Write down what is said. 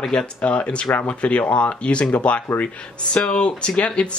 To get Instagram with video on using the BlackBerry. So to get it